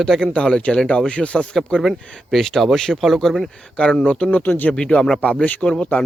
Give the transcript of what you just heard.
থাকেন তাহলে চ্যানেলটা অবশ্যই সাবস্ক্রাইব করবেন, পেজটা অবশ্যই ফলো করবেন, কারণ নতুন নতুন যে ভিডিও আমরা পাবলিশ করব তার।